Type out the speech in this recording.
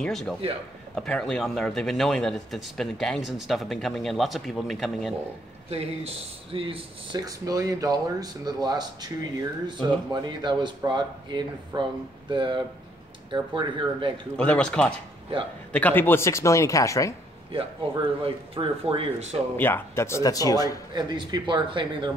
Years ago. Yeah. Apparently on there, they've been knowing that it's been gangs and stuff have been coming in. Lots of people have been coming in. Well, they seized $6 million in the last 2 years of money that was brought in from the airport here in Vancouver. Oh, that was caught. Yeah. They caught people with 6 million in cash, right? Yeah, over like 3 or 4 years. So Yeah, that's huge. Like, and these people aren't claiming their